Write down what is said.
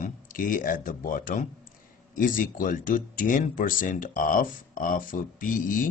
K at the bottom is equal to 10% of PE.